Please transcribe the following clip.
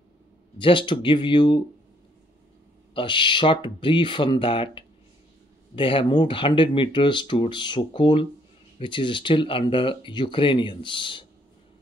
Just to give you a short brief on that, they have moved 100 meters towards Sokol, which is still under Ukrainians.